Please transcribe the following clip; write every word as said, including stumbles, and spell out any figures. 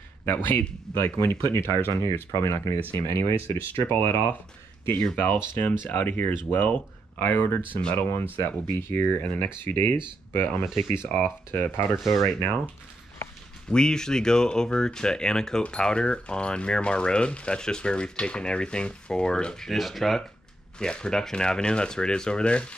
That way, like when you put new tires on here, it's probably not gonna be the same anyway. So just strip all that off, get your valve stems out of here as well. I ordered some metal ones that will be here in the next few days, but I'm gonna take these off to powder coat right now. We usually go over to Anicoat Powder on Miramar Road. That's just where we've taken everything for this Production Avenue. truck. Yeah, Production Avenue, that's where it is over there.